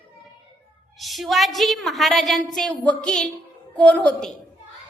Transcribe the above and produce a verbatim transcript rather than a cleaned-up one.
शिवाजी महाराजांचे वकील कोण होते?